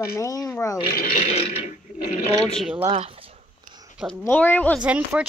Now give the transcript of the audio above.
The main road. And Golgie left. But Lori was in for